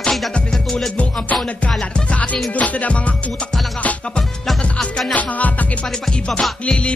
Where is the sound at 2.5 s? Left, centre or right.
Left.